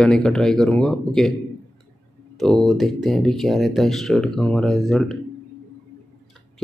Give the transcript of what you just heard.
जाने का ट्राई करूँगा। ओके, तो देखते हैं अभी क्या रहता है इस ट्रेड का हमारा रिजल्ट।